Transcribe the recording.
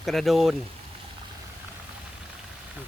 กระโดน